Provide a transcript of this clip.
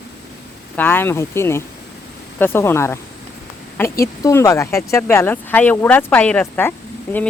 काय माहिती नाही कसं होणार आहे. आणि इथून बघा, ह्याच्यात बॅलन्स हा एवढाच पायी रस्ता आहे, म्हणजे मी.